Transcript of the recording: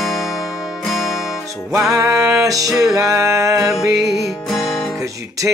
So why should I be? 'Cause you take.